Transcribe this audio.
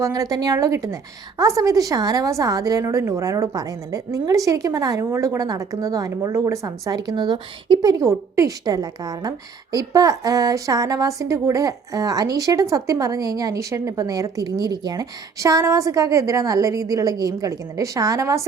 അങ്ങനെ തന്നെയാണല്ലോ കിട്ടുന്നത്. ആ സമയത്ത് ഷാനവാസ് ആദിലനോടും നൂറാനോടും പറയുന്നുണ്ട്, നിങ്ങൾ ശരിക്കും പറഞ്ഞാൽ അനുമോളുടെ കൂടെ നടക്കുന്നതോ അനുമോളുടെ കൂടെ സംസാരിക്കുന്നതോ ഇപ്പം എനിക്ക് ഒട്ടും ഇഷ്ടമല്ല. കാരണം ഇപ്പം ഷാനവാസിന്റെ കൂടെ അനീഷേട്ടൻ സത്യം പറഞ്ഞു കഴിഞ്ഞാൽ അനീഷേട്ടൻ ഇപ്പം നേരെ തിരിഞ്ഞിരിക്കുകയാണ്. ഷാനവാസുക്കാർക്ക് എതിരെ നല്ല രീതിയിലുള്ള ഗെയിം കളിക്കുന്നുണ്ട്. ഷാനവാസ്.